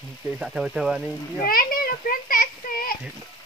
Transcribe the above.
Iki sak dawa-dawane iki yo. Rene lho bentek sik.